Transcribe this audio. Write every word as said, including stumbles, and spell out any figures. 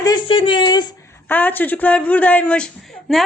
Neredesiniz? Aa, çocuklar buradaymış. Ne?